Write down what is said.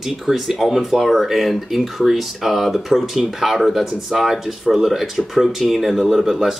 Decrease the almond flour and increased the protein powder that's inside just for a little extra protein and a little bit less